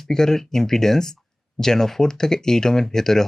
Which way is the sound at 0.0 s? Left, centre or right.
Centre.